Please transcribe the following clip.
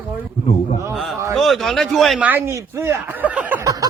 คุณหนูบอก โน่นของน่าช่วยไม้หนีบเสื้อ